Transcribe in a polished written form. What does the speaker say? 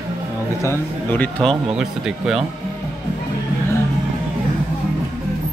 여기선 놀이터 먹을 수도 있고요.